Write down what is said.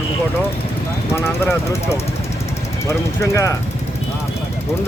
జరుపుకోవడం మన అందరి అదృష్టం. మరి ముఖ్యంగా రెండు